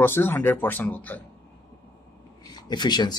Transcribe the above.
Process 100% होता है efficiency.